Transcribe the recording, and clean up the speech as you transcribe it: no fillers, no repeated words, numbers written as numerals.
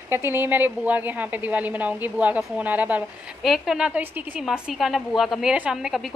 कहती नहीं मेरे बुआ के यहाँ पे दिवाली मनाऊंगी, बुआ का फ़ोन आ रहा है बार बार। एक तो ना तो इसकी किसी मासी का ना बुआ का, मेरे सामने कभी।